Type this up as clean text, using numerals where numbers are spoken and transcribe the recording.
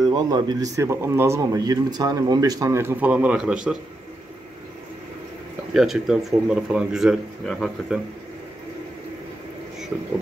Vallahi bir listeye bakmam lazım ama 20 tane mi 15 tane yakın falan var arkadaşlar. Gerçekten formları falan güzel. Yani hakikaten. Şöyle.